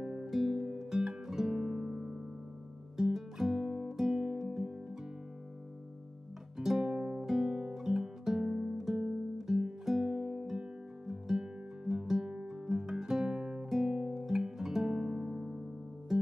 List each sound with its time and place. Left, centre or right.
0.0 s music: centre
0.3 s music: centre
3.0 s guitar: centre
6.6 s music: centre
7.2 s guitar: centre
14.0 s music: centre